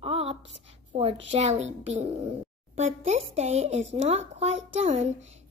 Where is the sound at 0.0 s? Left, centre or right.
Right.